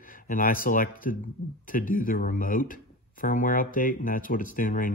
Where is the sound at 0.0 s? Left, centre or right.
Left.